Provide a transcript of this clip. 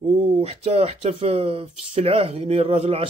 وحتى في السلعة، يعني الراجل.